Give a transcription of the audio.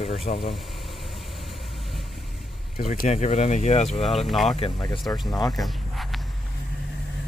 Or something. Because we can't give it any gas without it knocking. Like it starts knocking.